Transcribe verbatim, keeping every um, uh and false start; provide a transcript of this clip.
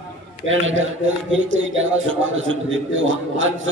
कहना चाहते हैं कि चाहे ग्यारह सौ बारह सौ खरीदते हो, हम पाँच सौ।